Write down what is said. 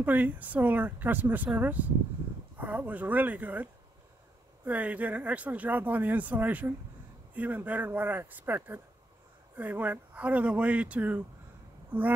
SimplySolar customer service was really good. They did an excellent job on the installation, even better than what I expected. They went out of the way to run.